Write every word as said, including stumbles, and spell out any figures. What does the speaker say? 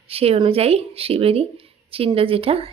সেই অনুযায়ী শিবেরই চিহ্ন যেটা।